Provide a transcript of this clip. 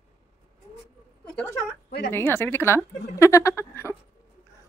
चलो शामा। नेईं, असें बी दिक्खना।